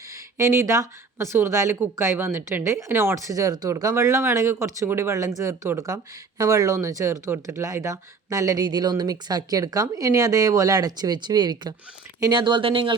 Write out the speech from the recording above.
ഇനി ഇതാ മസൂർ ദാൽ കുക്കായി വന്നിട്ടുണ്ട്. ഇനി ഓട്സ് ചേർത്ത് കൊടുക്കാം. വെള്ളം വേണമെങ്കിൽ കുറച്ചും കൂടി വെള്ളം ചേർത്ത് കൊടുക്കാം. ഞാൻ വെള്ളമൊന്നും ചേർത്ത് കൊടുത്തിട്ടില്ല. ഇതാ നല്ല രീതിയിലൊന്ന് മിക്സാക്കി എടുക്കാം. ഇനി അതേപോലെ അടച്ച് വെച്ച് വേവിക്കാം. ഇനി അതുപോലെ തന്നെ നിങ്ങൾ